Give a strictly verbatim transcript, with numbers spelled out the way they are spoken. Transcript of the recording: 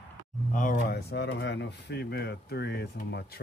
All right, so I don't have no female threads on my truck.